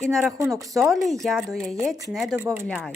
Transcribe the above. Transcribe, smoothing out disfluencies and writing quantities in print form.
І на рахунок солі я до яєць не додаю.